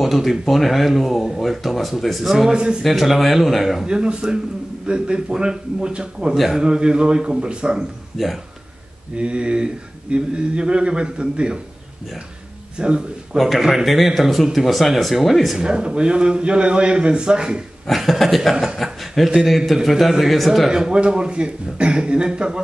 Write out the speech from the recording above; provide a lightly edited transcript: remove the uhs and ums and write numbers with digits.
O tú te impones a él o él toma sus decisiones dentro de la media luna, digamos. Yo no soy de imponer muchas cosas, sino que lo voy conversando. Ya. Y yo creo que me he entendido. Ya. O sea, porque el rendimiento en los últimos años ha sido buenísimo. Claro, pues yo le doy el mensaje. Él tiene que interpretar de qué se trata. Es bueno porque en esta cosa.